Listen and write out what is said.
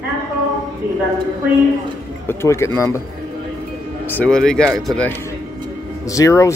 Ethel Stevens, please. The Twicket number. See what he got today. 0.